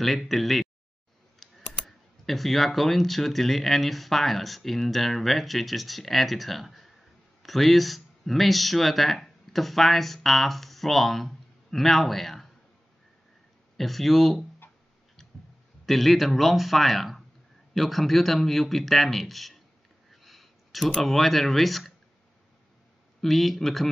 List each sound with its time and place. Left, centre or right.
0.3 s speech: centre
1.4 s typing: centre
1.9 s speech: centre
13.7 s speech: centre
15.8 s speech: centre
20.1 s a sound: centre
23.2 s speech: centre